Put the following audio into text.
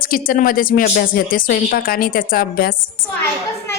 किचनमध्येच मी अभ्यास घेते, स्वयंपाक आणि त्याचा अभ्यास.